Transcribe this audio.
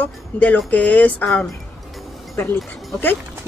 De lo que es perlita, ¿ok?